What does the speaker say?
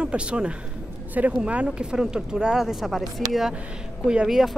Personas, seres humanos que fueron torturadas, desaparecidas, cuya vida fue